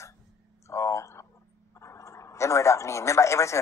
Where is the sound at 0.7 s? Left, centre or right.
Left.